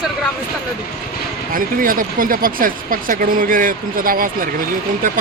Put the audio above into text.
ग्रामस्थांना देऊ. आणि तुम्ही आता कोणत्या पक्षाकडून वगैरे तुमचा दावा असणार का, म्हणजे कोणत्या?